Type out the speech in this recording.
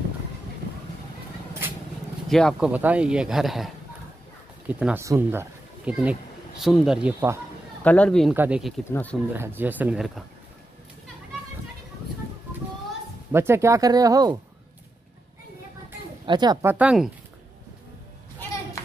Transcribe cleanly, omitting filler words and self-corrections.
ये आपको बताएं ये घर है कितना सुंदर, कितने सुंदर ये कलर भी इनका देखिए कितना सुंदर है जैसलमेर का। बच्चे क्या कर रहे हो? अच्छा पतंग।